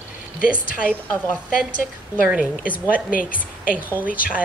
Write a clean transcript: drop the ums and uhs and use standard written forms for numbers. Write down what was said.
This type of authentic learning is what makes a Holy Child.